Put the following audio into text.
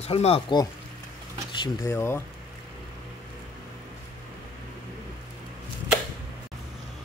삶아갖고 드시면 돼요.